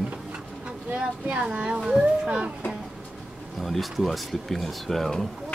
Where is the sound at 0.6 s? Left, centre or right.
Right.